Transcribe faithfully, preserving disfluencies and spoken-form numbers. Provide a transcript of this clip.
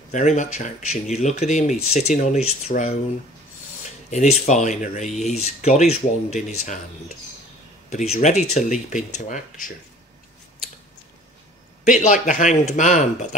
Very much action. You look at him, he's sitting on his throne, in his finery, he's got his wand in his hand, but he's ready to leap into action. Bit like the Hanged Man, but